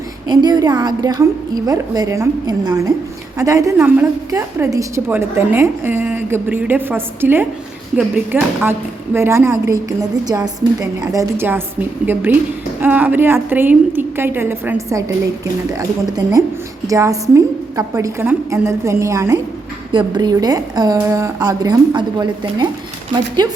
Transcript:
എന്റെ ഒരു ആഗ്രഹം ഇവർ വരണം എന്നാണ്. അതായത് നമ്മളൊക്കെ പ്രതീക്ഷിച്ച പോലെ തന്നെ ഗബ്രിയുടെ ഫസ്റ്റിലെ ഗബ്രിക്ക് വരാൻ ആഗ്രഹിക്കുന്നത് ജാസ്മിൻ തന്നെ. അതായത് ജാസ്മിൻ ഗബ്രി അവർ അത്രയും തിക്കായിട്ടല്ലേ ഫ്രണ്ട്സായിട്ടല്ലേ ഇരിക്കുന്നത്. അതുകൊണ്ട് തന്നെ ജാസ്മിൻ കപ്പടിക്കണം എന്നത് തന്നെയാണ് ഗബ്രിയുടെ ആഗ്രഹം. അതുപോലെ തന്നെ മറ്റ്.